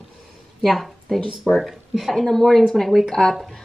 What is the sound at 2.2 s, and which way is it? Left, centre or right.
A woman's voice, centre.